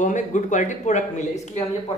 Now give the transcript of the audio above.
हमें good quality product मिले, इसलिए हम ये।